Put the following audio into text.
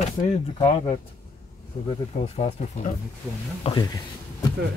Stay in the car so that it goes faster for the next one. Yeah? Okay.